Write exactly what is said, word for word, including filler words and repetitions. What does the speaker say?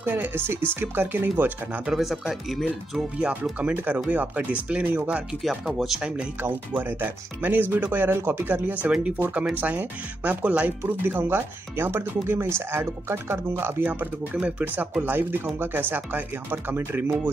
इसे स्किप करके नहीं वॉच करना, अदरवाइज आपका ईमेल जो भी आप लोग कमेंट करोगे आपका डिस्प्ले नहीं होगा, क्योंकि आपका वॉच टाइम नहीं काउंट हुआ रहता है। मैंने इस वीडियो का U R L copy कर लिया, चौहत्तर कमेंट्स आए हैं। मैं आपको लाइव प्रूफ दिखाऊंगा। यहाँ पर देखोगे मैं इस ऐड को कट कर दूंगा। अभी यहाँ पर देखोगे मैं फिर से आपको लाइव दिखाऊंगा कैसे आपका यहाँ पर कमेंट रिमूव हो।